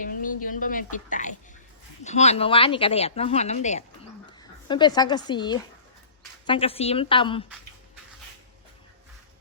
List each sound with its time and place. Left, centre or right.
0.0 s a woman's voice: centre